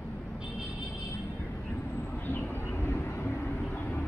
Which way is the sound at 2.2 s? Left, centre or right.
Left.